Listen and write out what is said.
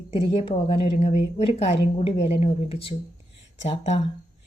തിരികെ പോകാനൊരുങ്ങവേ ഒരു കാര്യം കൂടി വേലൻ ഓർമ്മിപ്പിച്ചു. ചാത്താ.